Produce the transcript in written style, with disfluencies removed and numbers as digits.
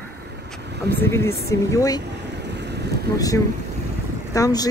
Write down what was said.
Обзавелись семьей. В общем, там